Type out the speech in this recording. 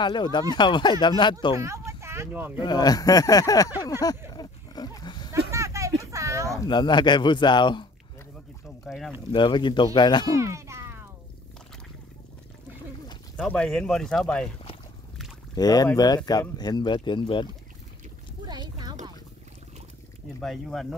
เร็ว ดำนาไว ดำนาตรง อย่าย่อง อย่าย่อง ดำนาใกล้ผู้สาว ดำนาใกล้ผู้สาว เดี๋ยวจะมากินต้มไก่นำ เดี๋ยวมากินต้มไก่นำ สาวใบเห็นบ่นี่ สาวใบ เห็นเบิดครับ เห็นเบิด เห็นเบิด ผู้ใดสาวใบ นี่ใบอยู่บ้านโน